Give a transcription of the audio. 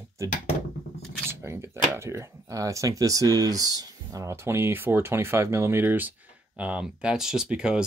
See if I can get that out here. I think this is, I don't know, 24, 25 millimeters. That's just because